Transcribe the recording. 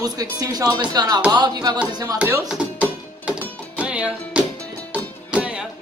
Música que se me chama pra esse carnaval, o que vai acontecer, Matheus? Venha, venha.